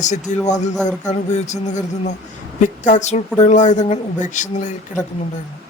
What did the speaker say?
സിറ്റിയിൽ വാതിൽ തകർക്കാൻ ഉപയോഗിച്ചെന്ന് കരുതുന്ന പിക്കാക്സ് ഉൾപ്പെടെയുള്ള ആയുധങ്ങൾ ഉപേക്ഷിച്ച നിലയിൽ കിടക്കുന്നുണ്ടായിരുന്നു.